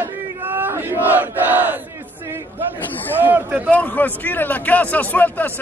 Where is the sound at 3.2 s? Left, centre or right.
Right.